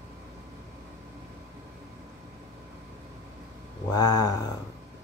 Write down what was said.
Wow.